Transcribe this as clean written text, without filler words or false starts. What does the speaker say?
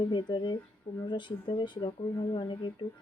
ভেতরে কুমড়োটা সিদ্ধ হবে সেরকমইভাবে অনেকে একটু।